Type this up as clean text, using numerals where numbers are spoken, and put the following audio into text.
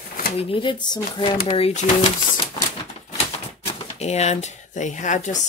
We needed some cranberry juice, and they had just